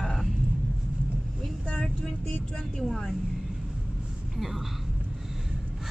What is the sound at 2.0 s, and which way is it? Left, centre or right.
Speech, centre.